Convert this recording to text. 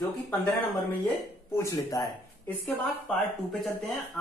जो कि 15 नंबर में ये पूछ लेता है। इसके बाद पार्ट 2 पे चलते हैं।